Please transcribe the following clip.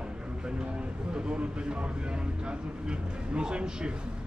Eu não tenho um computador, não tenho um ordenador em casa porque não sei mexer.